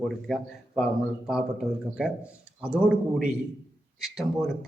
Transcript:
കൊടുക്കുക പാവപ്പെട്ടവർക്കൊക്കെ. അതോടുകൂടി ഇഷ്ടംപോലെ.